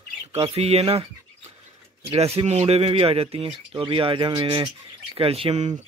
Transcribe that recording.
तो काफ़ी ये ना अग्रेसिव मूड में भी आ जाती हैं। तो अभी आज हम इन्हें कैल्शियम।